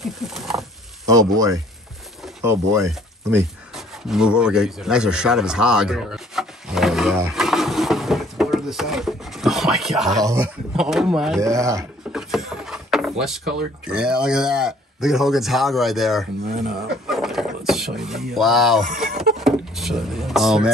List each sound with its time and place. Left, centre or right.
0.0 s wild animals: centre
1.0 s speech: centre
10.2 s a sound: centre
13.2 s speech: centre
16.5 s speech: right
17.1 s a sound: centre